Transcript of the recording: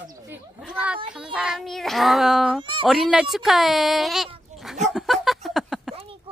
우와, 감사합니다. 어린날 축하해. 네.